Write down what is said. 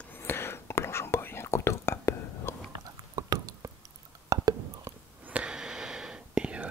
Une planche en bois et un couteau à beurre. Un couteau à beurre. Et